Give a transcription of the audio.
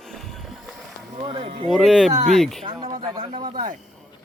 ওরে বিগ।